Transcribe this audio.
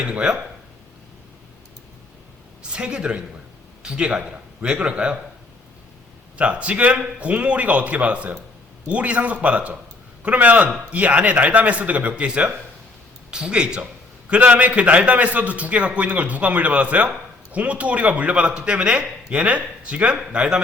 있는 거예요? 세 개 들어있는 거예요. 두 개가 아니라. 왜 그럴까요? 자, 지금 고모오리가 어떻게 받았어요? 오리 상속 받았죠. 그러면 이 안에 날다 method가 몇 개 있어요? 두 개 있죠. 그 다음에 그 날다 method 두 개 갖고 있는 걸 누가 물려받았어요? 고모토 오리가 물려받았기 때문에 얘는 지금 날다.